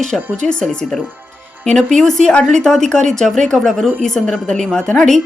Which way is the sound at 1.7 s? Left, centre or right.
Centre.